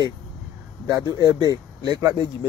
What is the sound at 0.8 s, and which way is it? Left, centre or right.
Speech, right.